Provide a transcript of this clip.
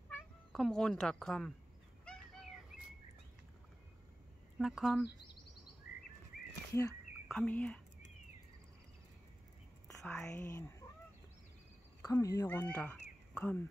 Komm runter, komm. Na komm. Hier, komm hier. Fein. Komm hier runter. Komm.